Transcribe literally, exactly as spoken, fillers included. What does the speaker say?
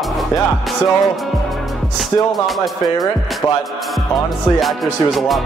Yeah, so still not my favorite, but honestly, accuracy was a lot